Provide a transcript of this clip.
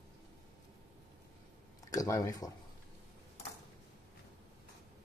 Cât mai uniform.